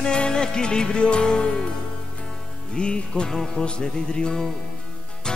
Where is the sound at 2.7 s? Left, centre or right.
Left.